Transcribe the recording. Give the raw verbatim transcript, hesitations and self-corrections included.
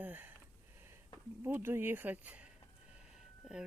Буду їхати.